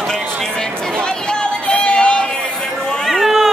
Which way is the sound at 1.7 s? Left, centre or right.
Centre.